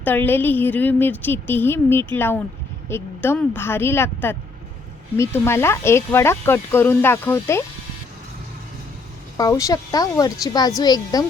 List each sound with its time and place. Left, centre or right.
0.0 s speech: centre
9.4 s speech: centre